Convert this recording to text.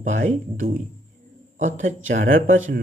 By 2, অর্থাৎ 4 আর 5।